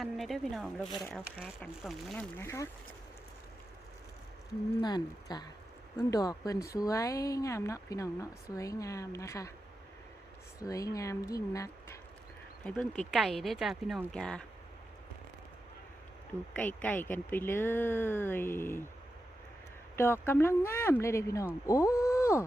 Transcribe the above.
นในเด้อพี่น้อง เราบ่ได้เอาขาตั้งกล้องมานำนะคะ นั่นจ้ะ เบิ่งดอกเพิ่นสวยงามเนาะพี่น้องเนาะ สวยงามนะคะ สวยงามยิ่งนัก ไปเบิ่งใกล้ๆ เด้อจ้ะพี่น้องจ้า ดูใกล้ๆ กันไปเลย ดอกกำลังงามเลยเด้อพี่น้อง โอ้